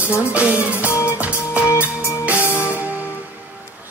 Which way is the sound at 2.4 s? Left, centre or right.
Left.